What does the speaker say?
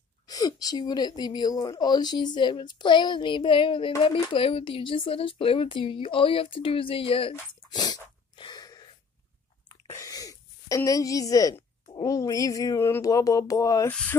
She wouldn't leave me alone. All she said was, play with me, play with me, let me play with you, just let us play with you. All you have to do is say yes. And then she said, we'll leave you and blah, blah, blah.